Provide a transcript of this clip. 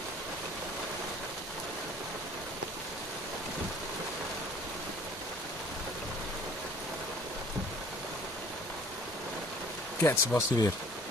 Kets was hij weer.